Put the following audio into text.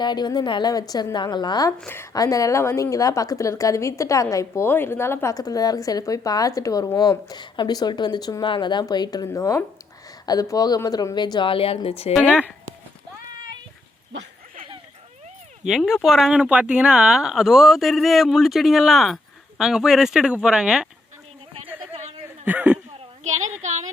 முன்னாடி வந்து நிலம் வச்சுருந்தாங்களாம். அந்த நிலம் வந்து இங்கே தான் பக்கத்தில் இருக்குது. அது விற்றுட்டாங்க இப்போது. இருந்தாலும் பக்கத்தில் தான் இருக்குது. சரி போய் பார்த்துட்டு வருவோம் அப்படி சொல்லிட்டு வந்து சும்மா அங்கே தான் போயிட்டு இருந்தோம். அது போகும்போது ரொம்பவே ஜாலியாக இருந்துச்சு. எங்கே போகிறாங்கன்னு பார்த்தீங்கன்னா, அதோ தெரியுதே முள்ளு செடிங்கெல்லாம், அங்கே போய் ரெஸ்ட் எடுக்க போகிறாங்க. கிணறு.